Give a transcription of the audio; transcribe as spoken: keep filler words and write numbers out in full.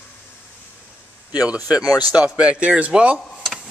Be able to fit more stuff back there as well.